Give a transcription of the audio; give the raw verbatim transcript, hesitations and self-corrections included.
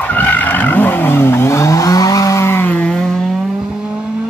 (no speech)